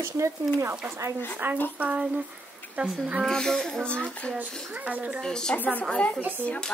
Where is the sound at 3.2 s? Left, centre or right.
Centre.